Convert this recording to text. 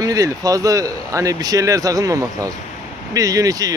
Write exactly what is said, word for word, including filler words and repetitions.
Önemli değil. Fazla hani bir şeylere takılmamak lazım. Bir gün iki gün.